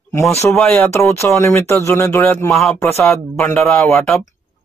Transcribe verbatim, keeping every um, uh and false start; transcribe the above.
म्हसोबा यात्रा उत्सवानिमित्त जुने धुळ्यात महाप्रसाद भंडारा वाटप.